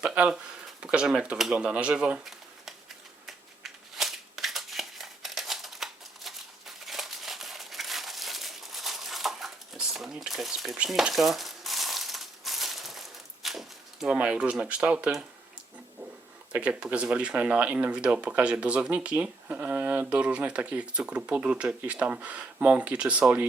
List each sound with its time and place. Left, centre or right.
0.0 s speech: centre
3.2 s a sound: centre
11.1 s crumpling: centre
14.1 s speech: centre
16.5 s speech: centre